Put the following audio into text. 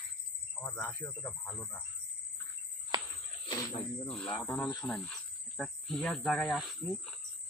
আমার রাশি অতটা ভালো না। ঘটনা হলো শোনেন, একটা সিরিয়াস জায়গায় আসছি।